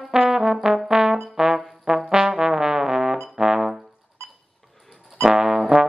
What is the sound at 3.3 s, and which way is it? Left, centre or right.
Brass instrument, right.